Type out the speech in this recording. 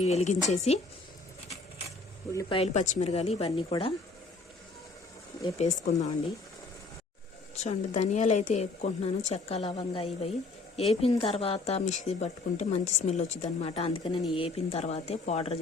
వెలిగించేసి ఉల్లిపాయలు, పచ్చిమిరకాయలు ఇవన్నీ కూడా వేపేసుకుందామండి. చూడండి, ధనియాలు అయితే వేపుకుంటున్నాను. చెక్క, లవంగా ఇవి వేపిన తర్వాత మిక్సీ పట్టుకుంటే మంచి స్మెల్ వచ్చింది అనమాట. అందుకని నేను వేపిన తర్వాతే పౌడర్.